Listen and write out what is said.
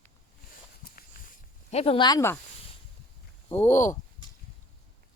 เฮ็ดผึ่งหวานบ่ โอ้